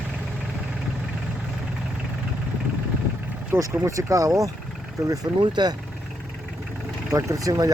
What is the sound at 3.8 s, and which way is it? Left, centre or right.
Speech, right.